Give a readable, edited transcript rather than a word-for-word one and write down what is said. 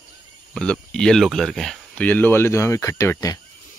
मतलब yellow colour के हैं। तो येलो वाले जो हैं वो खट्टे वट्टे हैं।